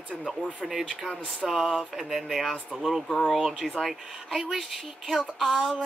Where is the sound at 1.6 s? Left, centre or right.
Centre.